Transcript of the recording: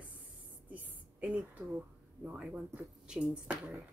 This I need to, no, I want to change the word.